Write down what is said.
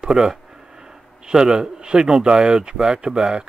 Put a set of signal diodes back to back.